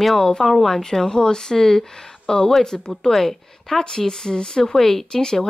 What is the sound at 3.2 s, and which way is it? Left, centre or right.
Speech, centre.